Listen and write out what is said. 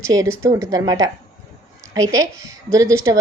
చేరుస్తూ ఉంటుందన్నమాట. అయితే దురదృష్టవ.